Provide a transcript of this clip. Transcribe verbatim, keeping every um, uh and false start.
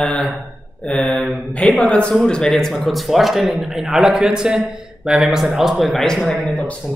äh, Paper dazu, das werde ich jetzt mal kurz vorstellen in, in aller Kürze, weil wenn man es nicht ausprobiert, weiß man eigentlich nicht, ob es funktioniert.